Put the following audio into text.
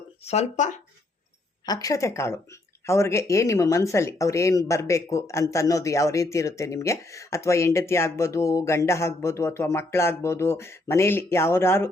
ಸ್ವಲ್ಪ ಅಕ್ಷತೆ ಕಾಳು ಅವ್ರಿಗೆ ಏನು ನಿಮ್ಮ ಮನಸ್ಸಲ್ಲಿ ಅವ್ರೇನು ಬರಬೇಕು ಅಂತ ಅನ್ನೋದು ಯಾವ ರೀತಿ ಇರುತ್ತೆ ನಿಮಗೆ, ಅಥವಾ ಹೆಂಡತಿ ಆಗ್ಬೋದು, ಗಂಡ ಆಗ್ಬೋದು, ಅಥವಾ ಮಕ್ಕಳಾಗ್ಬೋದು, ಮನೆಯಲ್ಲಿ ಯಾವ್ದಾದ್ರು.